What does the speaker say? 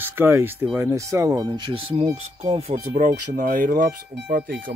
Skaisti, vai ne? Saloniņš ir smuks, komforts braukšanā ir labs un patīkams.